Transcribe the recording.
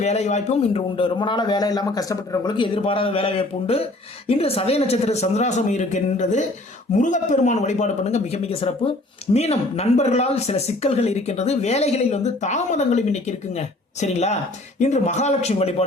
வேலை வாய்ப்பும் இன்று உண்டு. ரொம்ப நாளாக வேலை இல்லாமல் கஷ்டப்பட்டவங்களுக்கு எதிர்பாராத வேலை வாய்ப்பு உண்டு. இன்று சதய நட்சத்திர சந்திராசம் இருக்கின்றது. முருகப்பெருமான் வழிபாடு பண்ணுங்க, மிக மிக சிறப்பு. மீனம், நண்பர்களால் சில சிக்கல்கள் இருக்கின்றது. வேலைகளில் வந்து தாமதங்களும் இன்னைக்கு இருக்குங்க. சரிங்களா? இன்று மகாலட்சுமி வழிபாடு.